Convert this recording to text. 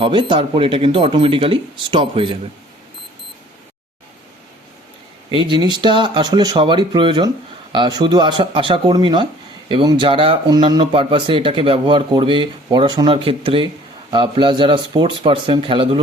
হবে, তারপর এটা কিন্তু অটোমেটিক্যালি স্টপ হয়ে যাবে। এই জিনিসটা আসলে সবারই প্রয়োজন, শুধু আশাকর্মী নয়, এবং যারা অন্যান্য পারপাসে এটাকে ব্যবহার করবে পড়াশোনার ক্ষেত্রে, প্লাস যারা স্পোর্টস পার্সন, খেলাধুলো।